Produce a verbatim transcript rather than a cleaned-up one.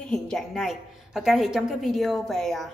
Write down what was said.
Hiện trạng này. Thật ra thì trong cái video về.